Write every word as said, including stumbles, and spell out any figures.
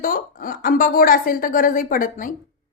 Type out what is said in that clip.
आंबा गोड असेल तर गरजही पडत नाही.